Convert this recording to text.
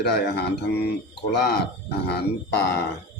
ได้อาหารทางโคราชอาหารป่า